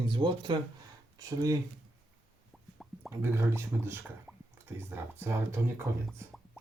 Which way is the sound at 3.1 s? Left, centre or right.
Centre.